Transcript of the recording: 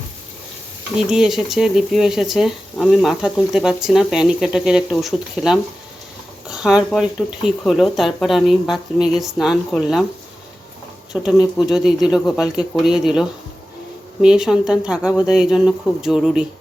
দিদি এসেছে, লিপিও এসেছে। আমি মাথা তুলতে পারছি না, প্যানিক অ্যাটাকের একটা ওষুধ খেলাম, খাওয়ার পর একটু ঠিক হলো। তারপর আমি বাথরুমে গিয়ে স্নান করলাম। ছোটো মেয়ে পুজো দিয়ে দিল, গোপালকে করিয়ে দিল। মেয়ে সন্তান থাকা বোধহয় এই জন্য খুব জরুরি।